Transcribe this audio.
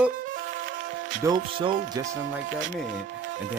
Dope show, just like that man. And then.